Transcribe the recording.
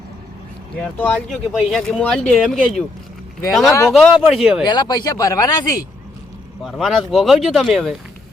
ઘેર તો આલજો કે પૈસા કે હું આલી દે એમ કેજો. તમારે ભોગવવા પડશે હવે. પેલા પૈસા ભરવાના છે. ભરવાના તો ભોગવજો તમે હવે.